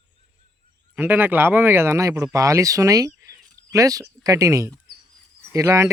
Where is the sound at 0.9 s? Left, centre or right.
Right.